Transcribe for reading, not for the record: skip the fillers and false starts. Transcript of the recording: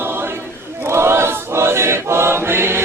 Господи, помилуй.